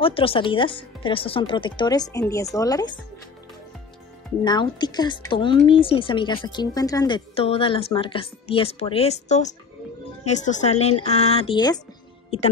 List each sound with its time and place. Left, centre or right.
0.0 s a woman's voice: centre
4.5 s a woman's voice: centre